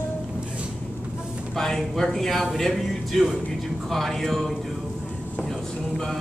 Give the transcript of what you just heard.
By working out, whatever you do, if you do cardio, you do, Zumba,